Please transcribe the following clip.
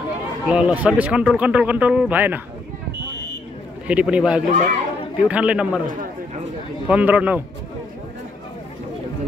ल ल service control control control भएन। फेरि पनि बागलुङमा प्युठानले नम्बर 15-9।